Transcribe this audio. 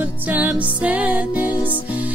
Time sadness.